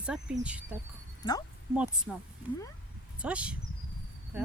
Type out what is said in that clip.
Zapiąć tak No. Mocno. Coś?